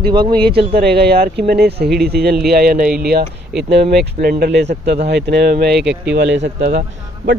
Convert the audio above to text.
दिमाग में ये चलता रहेगा यार कि मैंने सही डिसीजन लिया या नहीं लिया, इतने में मैं एक स्प्लेंडर ले सकता था, इतने में मैं एक एक्टिवा ले सकता था। बट।